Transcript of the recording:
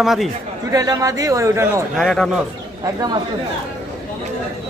মাদি, চুটাইলা মাদি, ওইটা নর। নাইরাটা নর। একদম।